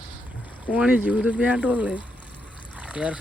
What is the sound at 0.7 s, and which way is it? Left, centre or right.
Speech, centre.